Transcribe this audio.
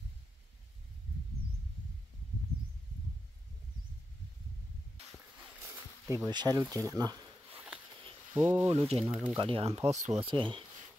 Bây giờ sai lúc chuyện nó ô lúc chuyện nó trong cả đi ăn phó sủa chứ.